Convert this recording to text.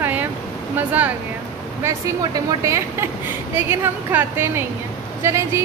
खाए हैं, मज़ा आ गया। वैसे ही मोटे मोटे हैं लेकिन हम खाते नहीं हैं। चलें जी।